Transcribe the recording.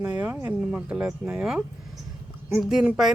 ఎన్ని మొగ్గలు అవుతున్నాయో. దీనిపైన.